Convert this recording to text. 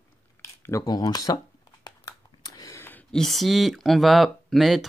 Donc on range ça. Ici, on va mettre